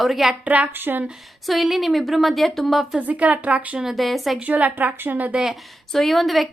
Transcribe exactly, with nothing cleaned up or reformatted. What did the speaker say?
ಅವರಿಗೆ attraction. So ಇಲ್ಲಿ ನಿಮ್ಮಿಬ್ರ ಮಧ್ಯೆ ತುಂಬಾ ಫಿಸಿಕಲ್ ಅಟ್ರಾಕ್ಷನ್ ಇದೆ, ಸೆಕ್ಷುವಲ್ ಅಟ್ರಾಕ್ಷನ್ ಇದೆ. ಸೊ ಈ ಒಂದು ವ್ಯಕ್ತಿ.